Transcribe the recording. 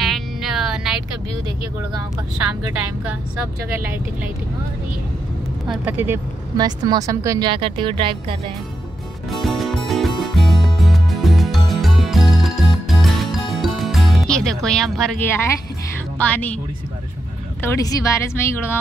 And night का view देखिए गुड़गांव का, शाम के टाइम का, सब जगह लाइटिंग लाइटिंग हो रही है। और पतिदेव मस्त मौसम को एंजॉय करते हुए ड्राइव कर रहे हैं। ये देखो यहाँ भर गया है पानी, थोड़ी सी बारिश में ही गुड़गांव।